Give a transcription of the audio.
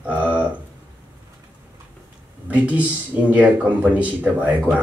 British India कम्पनीसित भएको।